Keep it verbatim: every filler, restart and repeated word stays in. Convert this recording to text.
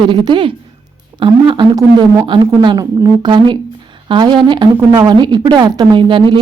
పెరిగితే అమ్మ అనుకుందేమో అనుకున్నాను, నువ్వు కానీ ఆయానే అనుకున్నావని ఇప్పుడే అర్థమైందని.